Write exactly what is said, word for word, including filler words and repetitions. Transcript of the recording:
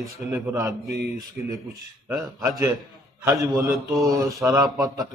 इसके लिए फिर आदमी इसके लिए कुछ है। हज है, हज बोले तो सरापा।